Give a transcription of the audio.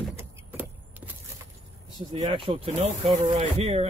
This is the actual tonneau cover right here.